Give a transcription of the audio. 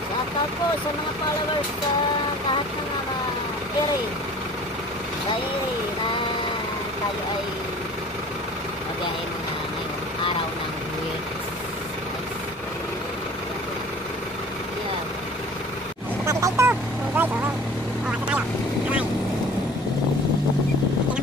Shout out po sa mga followers sa lahat ng mga ere. Sa ere na tayo ay mabiyahe muna ngayong araw ng Huwebes. Guys. Yeah. Nakita ito. Guys, oh. Oh, asa tayo. Alright.